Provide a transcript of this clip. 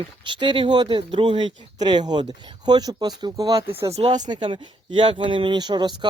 4 годи, другий 3 годи. Хочу поспілкуватися з власниками, як вони мені що розказують.